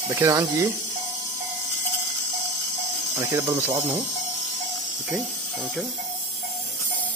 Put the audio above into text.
يبقى كده عندي إيه؟ أنا كده بلمس العظم اهو. Okay تمام كده.